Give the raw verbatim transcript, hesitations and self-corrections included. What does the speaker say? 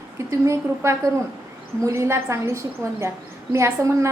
की तुम्ही कृपा करून मुलीला चांगली शिकवण द्या. मी असं म्हणणार.